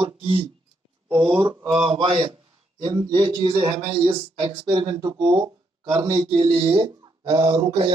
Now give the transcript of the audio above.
की और वायर, ये चीज़ें हमें इस एक्सपेरिमेंट को करने के लिए।